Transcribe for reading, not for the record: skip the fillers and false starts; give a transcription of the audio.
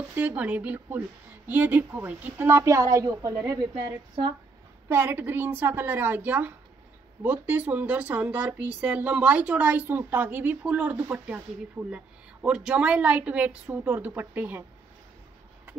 घणे बिल्कुल। ये देखो भाई कितना प्यारा यो कलर है बे, पैरेट सा, पैरेट ग्रीन सा कलर आ गया। बहुत ही सुंदर शानदार पीस है। लंबाई चौड़ाई सूटा की भी फुल और दुपट्टियां की भी फुल है, और जमा ए light weight suit और दुपट्टे हैं।